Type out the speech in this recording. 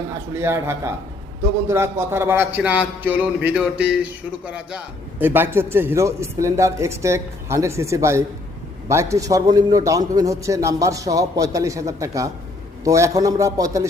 আশুলিয়া, ঢাকা। তো বন্ধুরা, কথা আর বাড়াচ্ছি না, চলুন ভিডিওটি শুরু করা যাক। এই বাইকটি হচ্ছে hero Splendor Xtec 100 CC bike. বাইকটির সর্বনিম্ন ডাউন পেমেন্ট হচ্ছে নাম্বার সহ 45,000 টাকা। তো এখন আমরা 45।